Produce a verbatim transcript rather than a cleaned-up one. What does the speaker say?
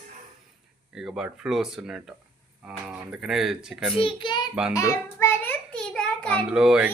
ఇక bird flu వస్తున్నట్ట, ఆ, అందుకనే చికెన్ బంద్. అందులో.